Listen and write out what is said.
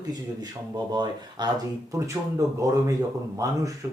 কিছু যদি সম্ভব হয়, আজ এই প্রচণ্ড গরমে যখন মানুষ।